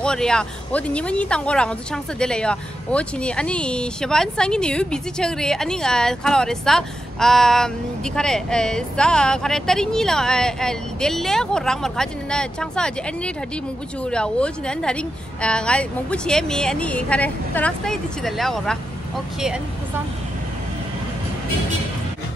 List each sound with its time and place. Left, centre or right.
0.0 s speech: centre